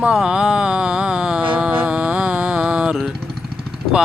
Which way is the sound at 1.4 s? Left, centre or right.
Right.